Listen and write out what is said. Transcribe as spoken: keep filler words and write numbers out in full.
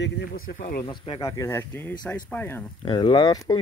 Que nem você falou, nós pegar aquele restinho e sair espalhando. É, lá foi.